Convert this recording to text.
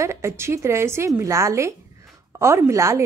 अच्छी तरह से मिला ले और मिला ले।